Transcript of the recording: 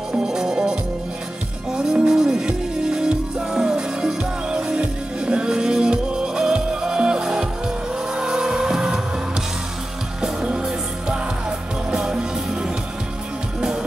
I don't wanna hear you talk about it anymore. It's bad, but here.